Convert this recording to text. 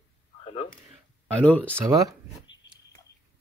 Allô? Allo, ça va?